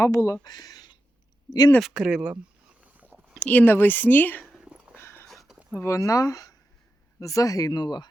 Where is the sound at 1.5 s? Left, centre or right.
Left.